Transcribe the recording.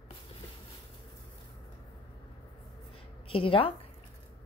Kitty dog.